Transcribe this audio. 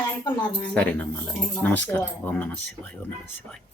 సరేనమ్మా, అలాగే. నమస్కారం. ఓం నమ శివాయ, ఓం నమ శివాయ.